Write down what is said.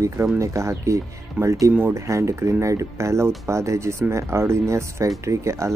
विक्रम ने कहा कि multimode hand grenade पहला उत्पाद है जिसमें ऑर्डिनेंस फैक्ट्री के